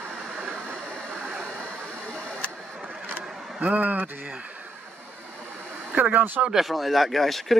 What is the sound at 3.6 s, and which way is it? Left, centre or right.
Speech, right.